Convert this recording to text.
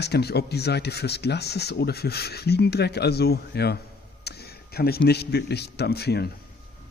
Weiß gar nicht, ob die Seite fürs Glas ist oder für Fliegendreck. Also ja, kann ich nicht wirklich da empfehlen.